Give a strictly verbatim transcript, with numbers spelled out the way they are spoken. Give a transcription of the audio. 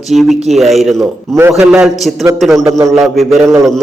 ജീവിക്കുകയായിരുന്നു. മോഹൻലാൽ ചിത്രത്തിലുണ്ടെന്നുള്ള വിവരങ്ങളൊന്നും.